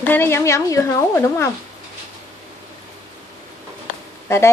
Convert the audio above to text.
Thấy nó giống giống dưa hấu rồi đúng không? Và đây.